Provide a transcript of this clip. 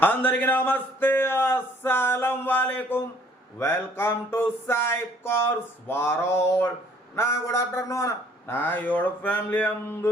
అందరికీ నమస్తే, అస్సలం వాలేకుం. Welcome to Saif cars world. నా గుడ్ ఆఫ్టర్నూన్ నా యోడు ఫ్యామిలీ.